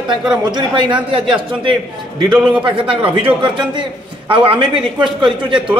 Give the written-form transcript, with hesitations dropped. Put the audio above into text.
ତାଙ୍କର ମଜୁରୀ ପାଇନାହାନ୍ତି। ଆଜି ଆସିଛନ୍ତି ଡିଡବ୍ଲ୍ୟୁଙ୍କ ପାଖରେ ତାଙ୍କର ଅଭିଯୋଗ କରିଛନ୍ତି। ଆଉ ଆମେ ବି ରିକ୍ୱେଷ୍ଟ କରିଛୁ ଯେ।